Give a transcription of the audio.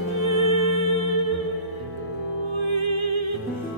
(no speech)